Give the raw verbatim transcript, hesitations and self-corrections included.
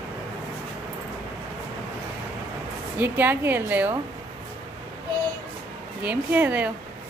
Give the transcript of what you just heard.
ये क्या खेल रहे हो? गेम खेल रहे हो?